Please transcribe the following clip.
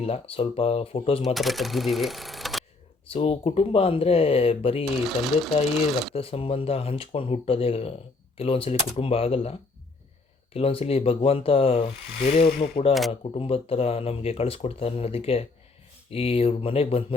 ಇಲ್ಲ, ಸ್ವಲ್ಪ ಫೋಟೋಸ್ ಮಾತ್ರ ತೆಗ್ದಿದ್ದೀವಿ. ಸೊ ಕುಟುಂಬ ಅಂದರೆ ಬರೀ ತಂದೆ ತಾಯಿ ರಕ್ತ ಸಂಬಂಧ ಹಂಚ್ಕೊಂಡು ಹುಟ್ಟೋದೇ ಕೆಲವೊಂದು ಸಲ ಕುಟುಂಬ ಆಗಲ್ಲ. ಕೆಲವೊಂದು ಸಲ ಭಗವಂತ ಬೇರೆಯವ್ರನ್ನೂ ಕೂಡ ಕುಟುಂಬದ ಥರ ನಮಗೆ ಕಳಿಸ್ಕೊಡ್ತಾನೆ ಅನ್ನೋದಕ್ಕೆ ಈ ಮನೆಗೆ ಬಂದ.